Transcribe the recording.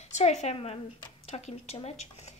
Sorry if I'm talking too much.